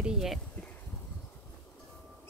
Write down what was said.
Yet.